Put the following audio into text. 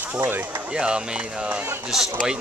Play. Yeah, I mean, just waiting.